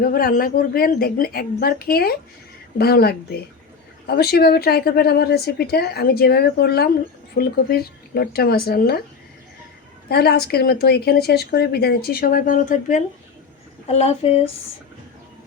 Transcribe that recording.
এভাবে রান্না করবেন, দেখবেন একবার খেয়ে ভালো লাগবে। অবশ্যই এভাবে ট্রাই করবেন আমার রেসিপিটা, আমি যেভাবে করলাম ফুলকপির লোট্টা মাছ রান্না। তাহলে আজকের মতো এখানে শেষ করে বিদায় নিচ্ছি। সবাই ভালো থাকবেন। আল্লাহ হাফেজ।